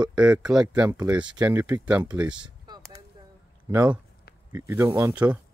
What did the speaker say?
Collect them, please. Can you pick them, please? Can't bend down. No? You don't want to?